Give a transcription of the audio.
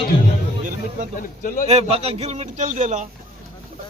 ए ಬಕ ಗಿರ್ಮಿಟ್ ಚಲ್ದಿಲ್ಲ.